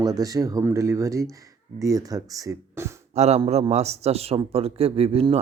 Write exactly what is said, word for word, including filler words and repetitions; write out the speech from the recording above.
বাংলাদেশে home delivery দিয়ে থাকছি। আর আমরা মাছ চাষ সম্পর্কে বিভিন্ন।